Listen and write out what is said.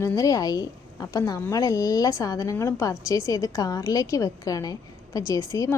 11:30 ആയി. അപ്പം നമ്മളെല്ലാ സാധനങ്ങളും പർച്ചേസ് ചെയ്ത് കാറിലേക്ക് വെക്കുകയാണ്. അപ്പം ജെസ്സി.